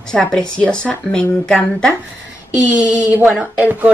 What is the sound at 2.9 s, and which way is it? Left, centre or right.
Speech, centre.